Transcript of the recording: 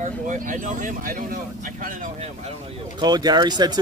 Boy, I know him. I don't know. I kind of know him. I don't know you. Call Gary said to.